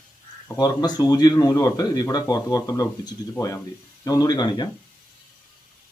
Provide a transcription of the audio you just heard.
അപ്പോൾ കോർക്കുമ്പോൾ സൂചിയിൽ നൂല് കോർത്ത് ഇതിൽ കൂടെ കോർത്ത് കോർത്ത് നമ്മൾ ഒട്ടിച്ചിട്ടിട്ട് പോയാൽ മതി. ഞാൻ ഒന്നുകൂടി കാണിക്കാം.